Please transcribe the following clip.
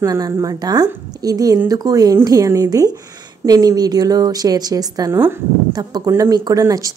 అనమాట. ఇది ఎందుకు ఏంటి అనేది నేను ఈ వీడియోలో షేర్ చేస్తాను, తప్పకుండా మీకు కూడా నచ్చుతుంది.